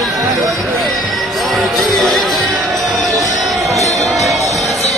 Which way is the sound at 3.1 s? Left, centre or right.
Right.